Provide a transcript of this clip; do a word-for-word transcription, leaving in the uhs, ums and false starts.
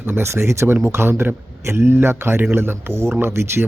നമ്മെ സ്നേഹിച്ചവൻ മുഖാന്തരം എല്ലാ കാര്യങ്ങളിലും നാം പൂർണ്ണ വിജയം.